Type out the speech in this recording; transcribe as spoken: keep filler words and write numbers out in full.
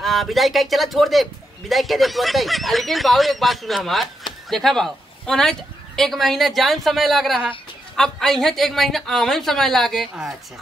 विदाई कह चला छोड़ दे, विदाई के दे तुरंत ही। लेकिन बाबू एक बात सुना हमार, देखा बाबू उन्हें एक महीना जाए में समय लग रहा, अब अइहे तो एक महीना आवे में समय लागे। अच्छा।